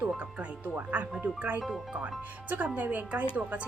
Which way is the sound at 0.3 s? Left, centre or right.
Right.